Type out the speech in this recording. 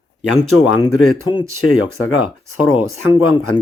양쪽 왕들의 통치의 역사가 서로 상관관계.